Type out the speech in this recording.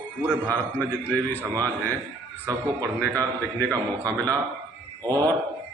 पूरे भारत में जितने भी समाज हैं सबको पढ़ने का लिखने का मौका मिला और।